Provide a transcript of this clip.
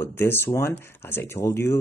This one, as I told you,